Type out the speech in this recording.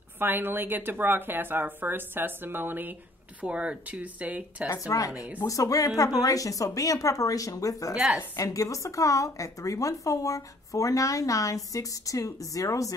Finally get to broadcast our first testimony for Tuesday Testimonies. That's right. So we're in preparation. So be in preparation with us. Yes. And give us a call at 314-499-6200.